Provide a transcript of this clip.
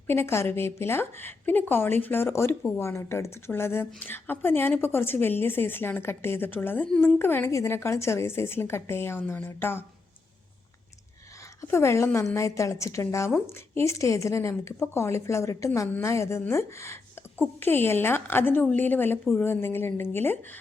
പിന്നെ കറിവേപ്പില, പിന്നെ കോളിഫ്ലവർ ഒരു പൂവാണ് കേട്ടോ എടുത്തിട്ടുള്ളത്. അപ്പോൾ ഞാനിപ്പോൾ കുറച്ച് വലിയ സൈസിലാണ് കട്ട് ചെയ്തിട്ടുള്ളത്. നിങ്ങൾക്ക് വേണമെങ്കിൽ ഇതിനേക്കാളും ചെറിയ സൈസിലും കട്ട് ചെയ്യാവുന്നതാണ് കേട്ടോ. അപ്പോൾ വെള്ളം നന്നായി തിളച്ചിട്ടുണ്ടാവും. ഈ സ്റ്റേജിൽ നമുക്കിപ്പോൾ കോളിഫ്ലവർ ഇട്ട് നന്നായി അതൊന്ന് കുക്ക് ചെയ്യല്ല, അതിന്റെ ഉള്ളിൽ വല്ല പുഴു എന്തെങ്കിലും ഉണ്ടെങ്കിൽ